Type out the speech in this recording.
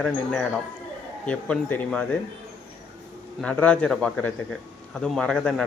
நின்ன இடம் எப்போன்னு தெரியுமா? அது நடராஜரை பார்க்குறதுக்கு. அதுவும் மரகத.